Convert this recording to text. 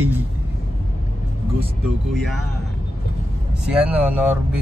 Gusto ko yan. Si ano, Norby.